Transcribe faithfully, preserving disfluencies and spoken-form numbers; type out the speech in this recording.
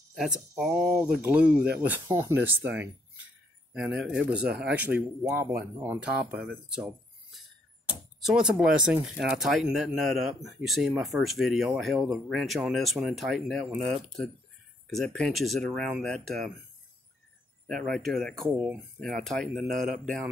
That's all the glue that was on this thing. And it, it was, uh, actually wobbling on top of it. So, so it's a blessing. And I tightened that nut up. You see in my first video, I held a wrench on this one and tightened that one up to, 'cause that pinches it around that, uh, that right there, that coil. And I tightened the nut up down.